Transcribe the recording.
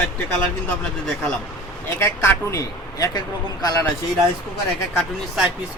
চারটে কালার কিন্তু আপনাদের দেখালাম। এক এক কার্টুনে এক এক রকম কালার আছে। এই রাইস কুকার এক এক কার্টুনে 4 পিস।